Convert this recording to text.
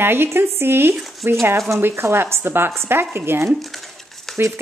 Now you can see we have, when we collapse the box back again, we've